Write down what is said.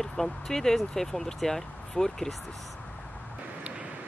Van 2500 jaar voor Christus.